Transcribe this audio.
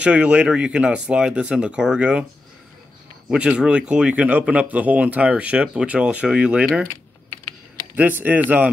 Show you later, you can slide this in the cargo, which is really cool. You can open up the whole entire ship, which I'll show you later. This is